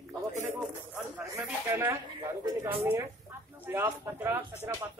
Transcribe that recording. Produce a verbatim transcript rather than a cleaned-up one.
अब अपने को हर घर में भी कहना है, झाड़ू भी निकालनी है कि आप कचरा कचरा पात्र।